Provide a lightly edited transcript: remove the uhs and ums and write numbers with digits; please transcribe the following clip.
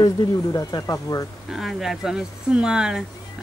Did you do that type of work? And that from small.